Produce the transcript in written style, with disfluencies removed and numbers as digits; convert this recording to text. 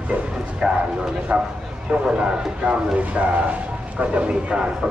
7 พฤศจิกายนนะครับ ช่วงเวลา 19 นาฬิกาก็จะมีการ